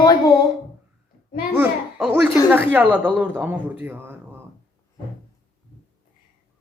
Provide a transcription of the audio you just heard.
Ay bo. Vur. Mən də. Al ultini nə xiyarladı al orada, amma vurdu ya.